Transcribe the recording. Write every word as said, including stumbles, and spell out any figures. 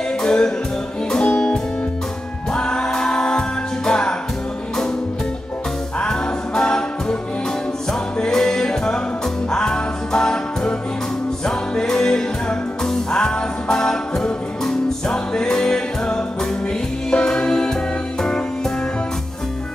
Good looking, what you got cooking? How's about cooking something up? How's about cooking something up? How's about cooking something up with me?